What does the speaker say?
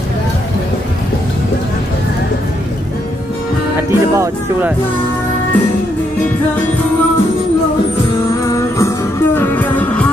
အတီးတစ်ပေါက်ချိုးလိုက်။